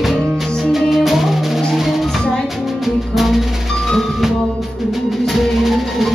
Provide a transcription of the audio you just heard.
Genießen die rosigen Zeiten, die kommen und morgen früh sehen.